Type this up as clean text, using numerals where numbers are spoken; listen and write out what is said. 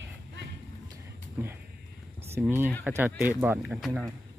นี่สิมีเขาเจ้าเตะบอลกันพี่น้อง